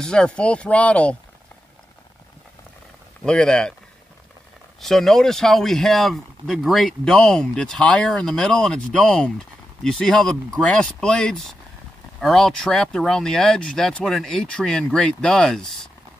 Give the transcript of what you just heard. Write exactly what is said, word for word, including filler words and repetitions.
This is our full throttle. Look at that. So notice how we have the grate domed. It's higher in the middle and it's domed. You see how the grass blades are all trapped around the edge? That's what an Atrion grate does.